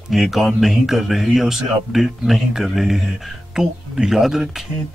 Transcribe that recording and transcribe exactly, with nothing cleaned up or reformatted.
काम नहीं कर रहे या उसे अपडेट नहीं कर रहे हैं। तो याद रखें।